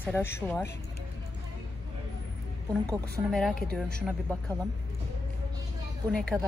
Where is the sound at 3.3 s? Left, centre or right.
Centre.